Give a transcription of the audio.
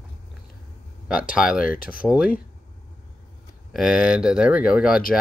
Got Tyler Toffoli. And there we go. We got